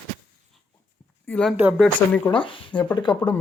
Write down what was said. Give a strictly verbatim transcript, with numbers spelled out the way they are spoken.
ఇలాంటి అప్డేట్స్ అన్నీ కూడా ఎప్పటికప్పుడు.